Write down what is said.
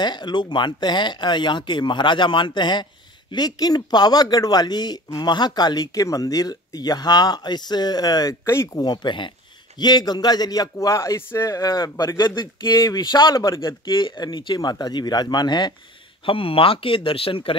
लोग मानते हैं, यहाँ के महाराजा मानते हैं, लेकिन पावागढ़ वाली महाकाली के मंदिर यहाँ इस कई कुओं पे हैं। ये गंगा जलिया कुआं इस बरगद के, विशाल बरगद के नीचे माताजी विराजमान हैं। हम माँ के दर्शन करें।